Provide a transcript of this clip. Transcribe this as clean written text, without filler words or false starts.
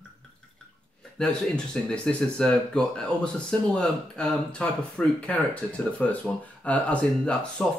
Now it's interesting, this has got almost a similar type of fruit character to the first one, as in that soft